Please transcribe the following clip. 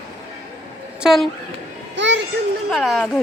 चल बाळा घरी.